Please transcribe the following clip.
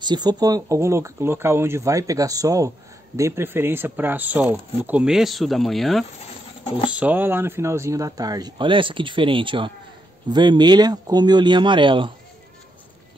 Se for para algum local onde vai pegar sol, dê preferência para sol no começo da manhã ou só lá no finalzinho da tarde. Olha essa aqui diferente, ó. Vermelha com miolinho amarelo.